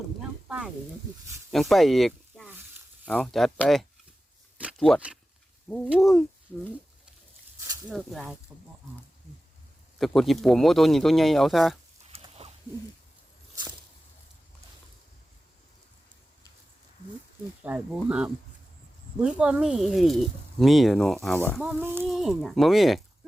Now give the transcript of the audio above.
ยังไปอยู่ ยังไปอีก จ้า เอาจัดไป จวด โอ้ย เลิกหลายก็บ่เอา แต่กดกี่ปวมโอ้ตัวนี้ตัวใหญ่เอาซะ ใส่บ่หามบุ้ยบ่มีอีหลี มีอะเนาะหาว่า บ่มีน่ะ บ่มี